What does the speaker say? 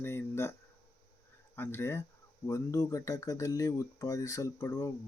ಅಂದರೆ ಒಂದು ಘಟಕದಲ್ಲಿ ಉತ್ಪಾದಿಸಲ್ಪಡುವ.